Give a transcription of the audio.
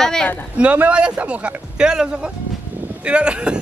A ver. No me vayas a mojar. Cierra los ojos. Cierra los ojos.